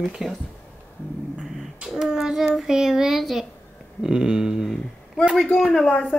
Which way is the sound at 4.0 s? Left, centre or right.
Centre.